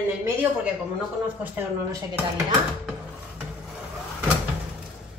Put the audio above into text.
En el medio, porque como no conozco este horno no sé qué tal irá.